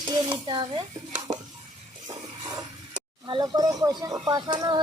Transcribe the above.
কষিয়ে নিতে হবে। ভালো করে কষানো।